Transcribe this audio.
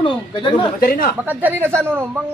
Unu, kajari na. Makajari na. Makajari na sa unu, bang